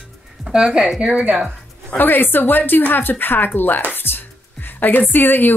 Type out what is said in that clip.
Okay, here we go. Okay, so what do you have to pack left? I can see that you